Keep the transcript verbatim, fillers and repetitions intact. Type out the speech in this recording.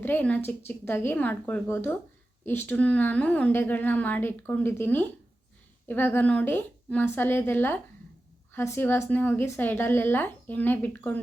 ಇನ್ನೂ ಚಿಕ್ಕ ಚಿಕ್ಕದಾಗಿ ಮಾಡ್ಕೊಳ್ಬೋದು. ಇಷ್ಟನ್ನು ನಾನು ಉಂಡೆಗಳನ್ನ ಮಾಡಿ ಇಟ್ಕೊಂಡಿದ್ದೀನಿ. ಇವಾಗ ನೋಡಿ, ಮಸಾಲೆದೆಲ್ಲ ಹಸಿ ವಾಸನೆ ಹೋಗಿ ಸೈಡಲ್ಲೆಲ್ಲ ಎಣ್ಣೆ ಬಿಟ್ಕೊಂಡು.